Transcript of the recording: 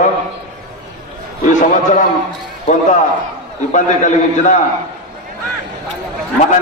ఈ సంవత్సరం కొంత ఇబ్బంది కలిగించిన మన.